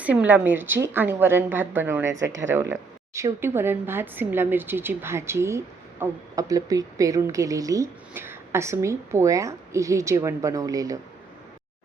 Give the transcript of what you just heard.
सिमला मिरची आणि वरण भात बनवण्याचं ठरवलं. शेवटी वरण भात, सिमला मिरचीची भाजी, आपलं पीठ पेरून केलेली, असं मी पोळ्या हे जेवण बनवलेलं.